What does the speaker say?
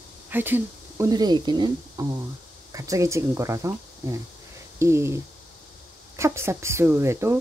하여튼 오늘의 얘기는 갑자기 찍은 거라서, 예, 이 탑삽수에도